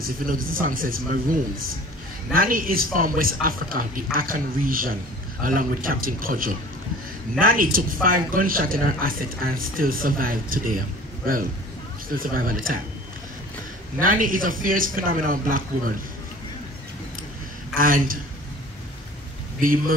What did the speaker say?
If you notice, the song says Maroons. Nanny is from West Africa, the Akan region, along with Captain Kojo. Nanny took 5 gunshots in her asset and still survived today. Well, still survived at the time. Nanny is a fierce, phenomenal black woman. And the